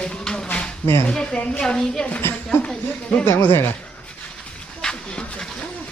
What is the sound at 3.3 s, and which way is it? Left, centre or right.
Speech, left.